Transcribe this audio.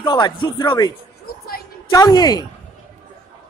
Rzut zrobić. Ciągnij!